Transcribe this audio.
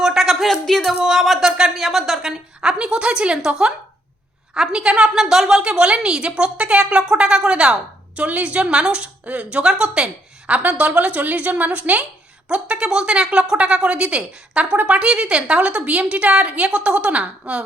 টাকা ফেরত দিয়ে দেবো, আমার দরকার নেই, আমার দরকার নেই। আপনি কোথায় ছিলেন তখন? আপনি কেন আপনার দলবলকে বলেননি যে প্রত্যেকে 1 লক্ষ টাকা করে দাও? 40 জন মানুষ জোগাড় করতেন, আপনার দলবলে 40 জন মানুষ নেই? প্রত্যেককে বলতেন 1 লক্ষ টাকা করে দিতে, তারপরে পাঠিয়ে দিতেন, তাহলে তো বিএমটিটা আর ইয়ে করতে হতো না।